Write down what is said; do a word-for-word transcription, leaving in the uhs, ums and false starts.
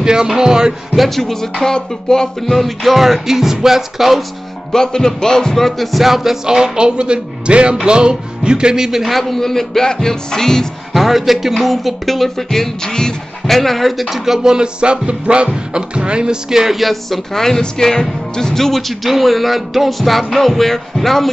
Damn hard that you was a cop and buffing on the yard, east, west coast, buffing the boats, north and south, that's all over the damn globe. You can't even have them on the back M Cs. I heard they can move a pillar for N Gs, and I heard that you go on to sub the bruv. I'm kinda scared, yes, I'm kinda scared. Just do what you're doing and I don't stop nowhere. Now I'm